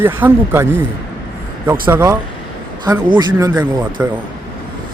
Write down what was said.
이 한국관이 역사가 한 50년 된 것 같아요.